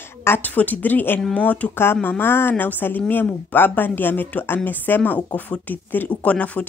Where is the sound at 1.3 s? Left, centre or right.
Left.